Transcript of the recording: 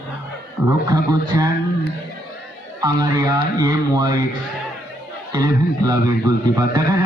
রক্ষা করছেন আঙারিয়া MYX 11 ক্লাবের গোলকিপার। দেখা।